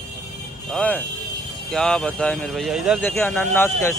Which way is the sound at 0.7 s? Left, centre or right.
Centre.